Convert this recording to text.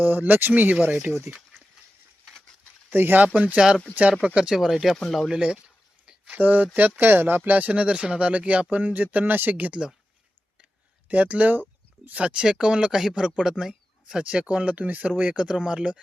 लक्ष्मी ही variety होती. तर ह्या आपण चार चार प्रकारच्या व्हरायटी आपण लावलेल्या आहेत. तर त्यात काय झालं, आपल्या अशा निदर्शनात आलं की आपण जे तणनाशक घेतलं त्यातलं 751ला काही फरक पडत नाही. 751ला तुम्ही सर्व एकत्र मारलं.